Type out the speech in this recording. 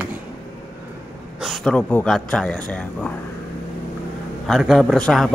Strobo kaca ya sayangku. Harga bersahabat.